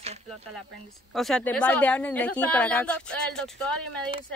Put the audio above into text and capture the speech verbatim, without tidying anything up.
Se explota el apéndice. O sea, te va de de aquí para acá. El doctor y me dice.